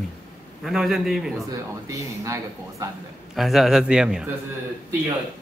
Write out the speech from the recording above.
南投县第一名。不是，我们第一名那个国三的。啊，是第二名。这是第二。